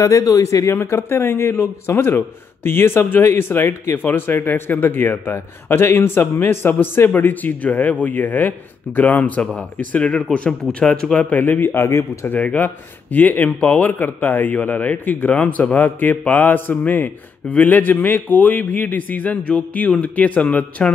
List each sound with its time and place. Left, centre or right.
0.0 s a man's voice: left
9.4 s a man's voice: left
11.1 s a man's voice: left
11.6 s speech: left
12.5 s a man's voice: left